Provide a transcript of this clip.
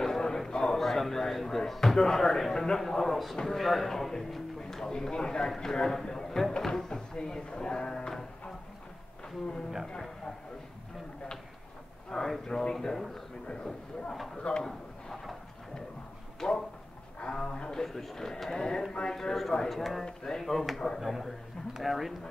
Summon this. Don't start it. No, start it. Okay. Okay. Yeah. Alright, draw phase. Well, I'll have it. Switch to attack. And my Switch to attack. Oh, no more. Yeah, read.